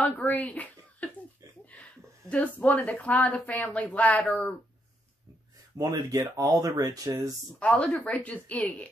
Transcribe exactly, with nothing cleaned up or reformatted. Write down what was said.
Hungry. Just wanted to climb the family ladder. Wanted to get all the riches. All of the riches idiot.